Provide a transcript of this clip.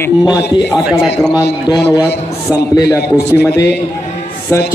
माती आखाडा क्रमांक 2 वर संपलेल्या कुस्तीमध्ये.